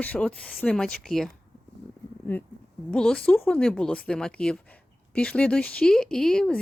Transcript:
От слимачки. Було сухо, не було слимаків. Пішли дощі і